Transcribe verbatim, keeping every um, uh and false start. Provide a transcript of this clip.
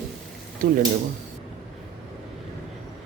তুলে নেব।